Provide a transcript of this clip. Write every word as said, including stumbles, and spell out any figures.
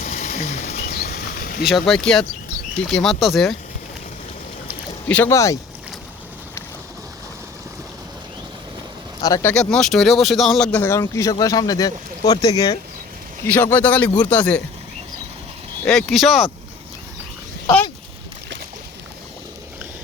কৃষক ভাই কি আর কি কি মারতাছে কৃষক ভাই? আর একটা ক্ষেত নষ্ট হয়ে অবশ্যই তখন লাগতেছে, কারণ কৃষক ভাই সামনে দিয়ে পর থেকে কৃষক ভাই তো খালি ঘুরতাছে। এ কৃষক। এই!